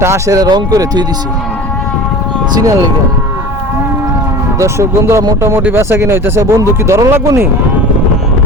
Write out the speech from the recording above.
হাঁসের রং করে থুই দিছি চিনার লেগে। দর্শক বন্ধুরা, মোটামুটি বেচা কিনা হইতেছে। বন্ধু কি ধরন লাগবো নি?